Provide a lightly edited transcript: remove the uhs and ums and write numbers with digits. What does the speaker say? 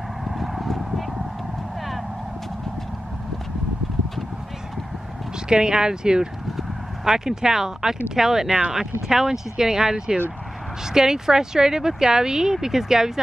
She's getting attitude. I can tell. I can tell it now. I can tell when she's getting attitude. She's getting frustrated with Gabby because Gabby's